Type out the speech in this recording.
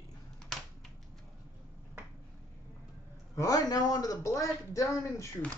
All right, now on to the Black Diamond True.